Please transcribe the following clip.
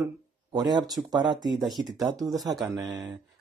Ο Ρέαμπτσιουκ, παρά την ταχύτητά του, δεν θα έκανε.